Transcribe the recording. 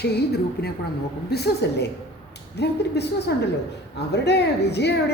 പക്ഷേ ഈ ഗ്രൂപ്പിനെ കൂടെ നോക്കും, ബിസിനസ് അല്ലേ, ഇതിനകത്തൊരു ബിസിനസ് ഉണ്ടല്ലോ. അവരുടെ വിജയം.